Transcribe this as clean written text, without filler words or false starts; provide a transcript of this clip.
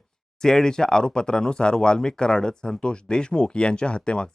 सीआयडीच्या आरोपपत्रानुसार वाल्मिक कराडच संतोष देशमुख यांच्या हत्येमागचा.